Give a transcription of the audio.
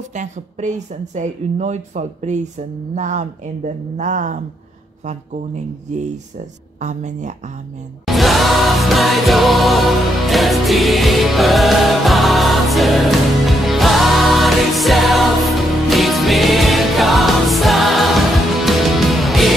En geprezen zij u nooit volprezen naam in de naam van Koning Jezus. Amen, ja, amen. Draag mij door het diepe water, waar ik zelf niet meer kan staan.